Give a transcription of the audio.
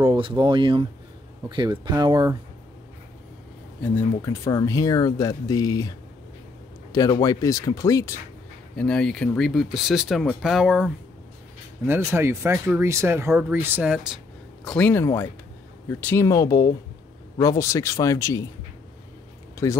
With volume, okay with power, and then we'll confirm here that the data wipe is complete. And now you can reboot the system with power. And that is how you factory reset, hard reset, clean and wipe your T-Mobile REVVL 6 5G. Please.